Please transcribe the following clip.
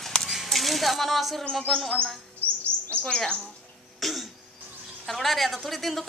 ᱧᱩ ᱫᱟᱜ ᱢᱟ ᱱᱚᱣᱟ ᱥᱩᱨ ᱨᱮᱢᱟ ᱵᱟᱹᱱᱩᱜ ᱟᱱᱟ ᱚᱠᱚᱭᱟᱜ ᱦᱚᱸ᱾ ᱟᱨ ᱚᱲᱟᱜ ᱨᱮᱭᱟᱜ ᱫᱚ ᱛᱷᱚᱲᱤ ᱫᱤᱱ ᱫᱚ᱾